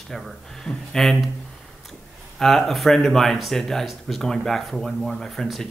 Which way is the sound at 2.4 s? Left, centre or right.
Centre.